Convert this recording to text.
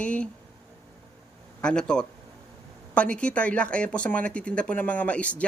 Ano to? Paniqui Tarlac, ayan po sa mga nagtitinda po ng mga mais dyan.